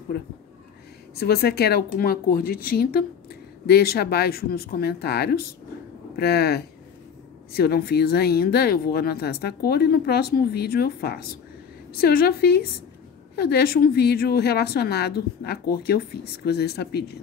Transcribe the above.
Se você quer alguma cor de tinta, deixa abaixo nos comentários, se eu não fiz ainda, eu vou anotar esta cor e no próximo vídeo eu faço. Se eu já fiz, eu deixo um vídeo relacionado à cor que eu fiz, que você está pedindo.